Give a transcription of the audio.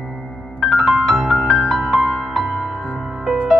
(no speech)